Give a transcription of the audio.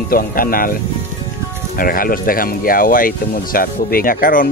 Ang kanal halos daghang magiaway tungod sa tubig. Nya karon.